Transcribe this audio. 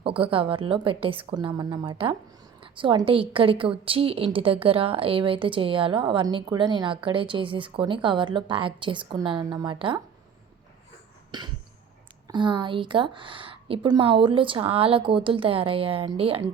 ఒక కవర్లో పెట్టేసుకున్నాం అన్నమాట. సో అంటే ఇక్కడికి వచ్చి ఇంటి దగ్గర ఏవైతే చేయాలో అవన్నీ కూడా నేను అక్కడే చేసేసుకొని కవర్లో ప్యాక్ చేసుకున్నాను అన్నమాట. ఇక ఇప్పుడు మా ఊర్లో చాలా కోతులు తయారయ్యాయండి.